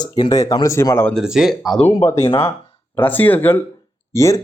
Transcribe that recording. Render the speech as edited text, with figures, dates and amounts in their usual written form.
இன்றைய தமிழ் சினிமாவில் வந்துடுச்சு. அதுவும் பார்த்தீங்கன்னா ரசிகர்கள்.